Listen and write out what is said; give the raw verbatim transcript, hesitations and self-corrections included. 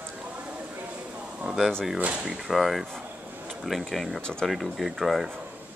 Well, there's a U S B drive. It's blinking. It's a thirty-two gig drive.